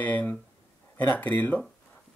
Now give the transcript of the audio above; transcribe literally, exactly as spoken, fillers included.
En, en adquirirlo.